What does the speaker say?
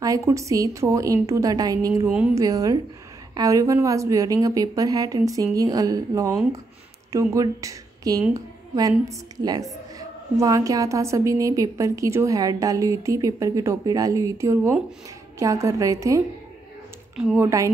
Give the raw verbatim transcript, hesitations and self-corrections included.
I could see through into the dining room where everyone was wearing a paper hat and singing along to Good King Wenceslas. वहाँ क्या था, सभी ने paper की जो hat डाली हुई थी, पेपर की टोपी डाली हुई थी और वो क्या कर रहे थे, वो डाइनिंग।